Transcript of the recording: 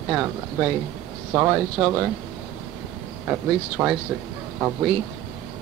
And they saw each other at least twice a week.